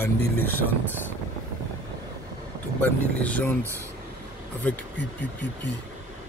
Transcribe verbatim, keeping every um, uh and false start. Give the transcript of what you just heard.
Tobandi légende, tobandi légende avec P P P P.